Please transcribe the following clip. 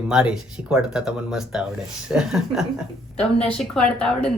મારી છે, શીખવાડતા તમને મસ્ત આવડે છે. તમને શીખવાડતા આવડે ને.